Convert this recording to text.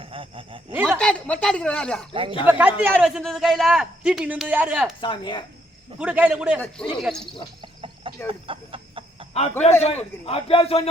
நீ மொட்டை அடிக்கிற யாரு? இப்ப கத்தி யாரு வச்சிருந்தது கையில? தீட்டி நின்றது யாரு? சாமி. குடு கையில குடு. தீட்டி கத்தி. அப்பயே சொன்ன.